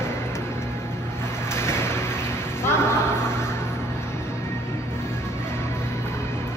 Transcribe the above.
Mama.